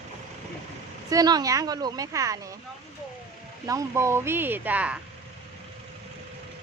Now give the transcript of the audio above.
ซื้อน้องหยังก็ลูกไหมค่ะนี่ น้องโบ น้องโบวี่จ้ะ